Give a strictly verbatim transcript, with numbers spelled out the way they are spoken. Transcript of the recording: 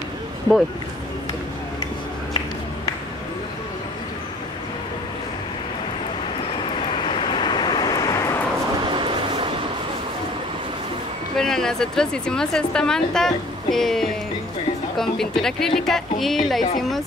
Voy. Bueno, nosotros hicimos esta manta eh, con pintura acrílica y la hicimos.